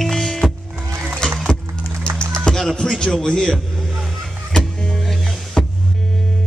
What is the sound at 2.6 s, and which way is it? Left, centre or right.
Speech, centre.